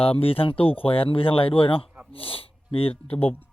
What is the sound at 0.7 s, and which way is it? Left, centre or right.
Speech, left.